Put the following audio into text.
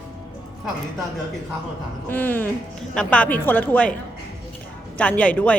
ฝั่งนี้ตาเดียวกินข้าวคนละทาง อืม น้ำปลาพริกคนละถ้วย จานใหญ่ด้วย